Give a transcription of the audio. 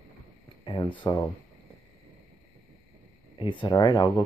And so he said, all right, I'll go